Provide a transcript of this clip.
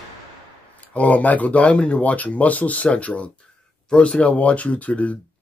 Hello, I'm Michael Diamond, and you're watching Muscle Central. First thing I want you to